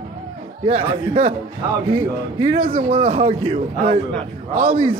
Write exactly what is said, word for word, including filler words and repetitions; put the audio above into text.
Yeah. I'll give you a hug. I'll give you a hug. He, he doesn't want to hug you. But I will. Not true. all these.